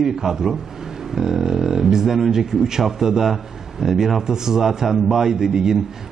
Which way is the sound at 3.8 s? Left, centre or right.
Centre.